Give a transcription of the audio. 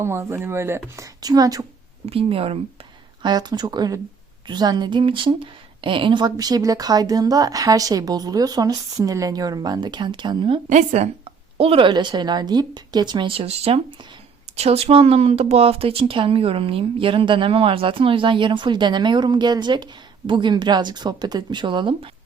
Olamaz hani böyle. Çünkü ben çok bilmiyorum. Hayatımı çok öyle düzenlediğim için en ufak bir şey bile kaydığında her şey bozuluyor. Sonra sinirleniyorum ben de kendi kendime. Neyse, olur öyle şeyler deyip geçmeye çalışacağım. Çalışma anlamında bu hafta için kendimi yorumlayayım. Yarın deneme var zaten. O yüzden yarın full deneme yorumu gelecek. Bugün birazcık sohbet etmiş olalım.